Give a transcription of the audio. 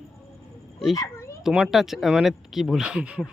এই তোমারটা মানে কি বলবো।